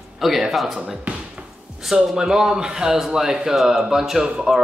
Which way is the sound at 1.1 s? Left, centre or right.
Right.